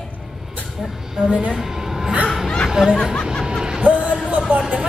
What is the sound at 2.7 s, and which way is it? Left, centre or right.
Chatter, centre.